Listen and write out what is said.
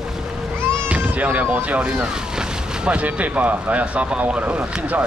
这样掠5只予恁啊，莫找800，来啊，300外就好啦，凊彩。